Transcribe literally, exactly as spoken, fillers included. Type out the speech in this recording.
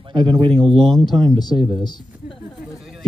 I've been waiting a long time to say this.